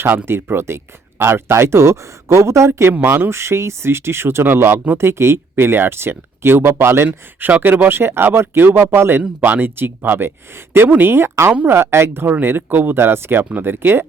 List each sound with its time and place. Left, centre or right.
0.3 s speech: right
3.0 s speech: right
7.1 s speech: right
7.9 s speech: right
9.4 s speech: right
12.3 s speech: right
13.4 s speech: right